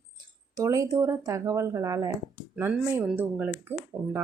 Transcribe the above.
தொலைதூர தகவல்களால் நன்மை வந்து உங்களுக்கு உண்டாகும்.